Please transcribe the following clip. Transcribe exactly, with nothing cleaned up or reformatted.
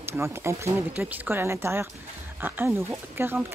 Donc imprimé avec la petite colle à l'intérieur à un euro quarante-quatre.